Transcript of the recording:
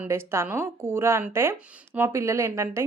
వండేస్తాను. కూర అంటే మా పిల్లలు ఏంటంటే.